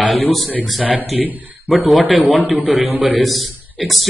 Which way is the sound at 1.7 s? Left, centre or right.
Centre.